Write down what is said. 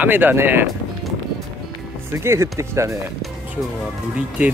雨だね。すげえ降ってきたね。今日はブリテ。